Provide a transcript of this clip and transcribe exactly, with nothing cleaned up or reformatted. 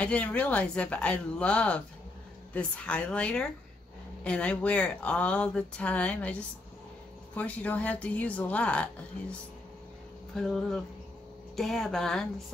I didn't realize that, but I love this highlighter, and I wear it all the time. I just, of course, you don't have to use a lot. You just put a little dab on.